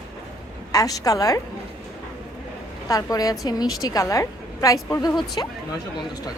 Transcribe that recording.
Ash colour, তারপরে আছে মিষ্টি কালার। প্রাইস পড়বে হচ্ছে 950 টাকা।